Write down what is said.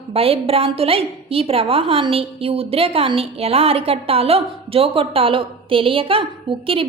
భయభ్రాంతులై ఈ ప్రవాహాన్ని, ఈ ఉద్రేకాన్ని ఎలా అరికట్టాలో జోకొట్టాలో తెలియక ఉక్కిరి.